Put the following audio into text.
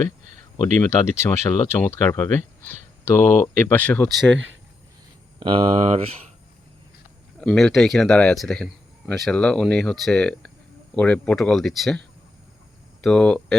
ও ডিমে তা দিচ্ছে মাশাআল্লাহ চমৎকারভাবে। তো এ পাশে হচ্ছে আর মেলটা এখানে দাঁড়ায় আছে দেখেন মাশাআল্লাহ, উনি হচ্ছে ওরে প্রোটোকল দিচ্ছে। তো।